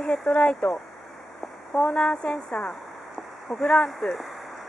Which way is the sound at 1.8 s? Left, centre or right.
Centre.